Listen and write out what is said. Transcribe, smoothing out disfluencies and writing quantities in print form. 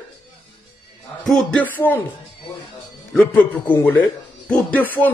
Pour défendre le peuple congolais, pour défendre.